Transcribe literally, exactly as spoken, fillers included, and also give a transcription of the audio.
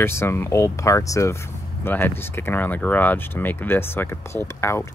There's some old parts of that I had just kicking around the garage to make this so I could pulp out.